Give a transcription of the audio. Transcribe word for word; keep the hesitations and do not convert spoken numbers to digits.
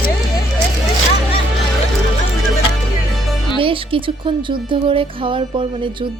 বেশ কিছুক্ষণ যুদ্ধ করে খাওয়ার পর, মানে যুদ্ধ।